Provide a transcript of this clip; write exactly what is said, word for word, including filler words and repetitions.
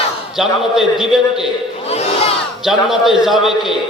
জান্নাতে দিবেন কে? জান্নাতে যাবে কে?